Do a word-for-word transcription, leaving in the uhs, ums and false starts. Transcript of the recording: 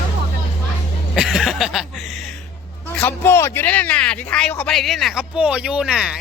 เขาโปดอยู่ด้วยน่ะที่ไทยเขาไม่ได้ด้วยน่ะเขาโปดอยู่น่ะ